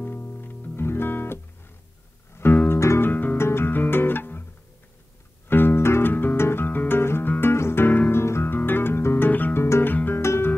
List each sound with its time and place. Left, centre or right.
0.0 s music: left
2.7 s music: left
3.1 s music: left
3.3 s music: left
5.5 s music: left
8.1 s guitar: left
8.5 s music: left
10.2 s music: left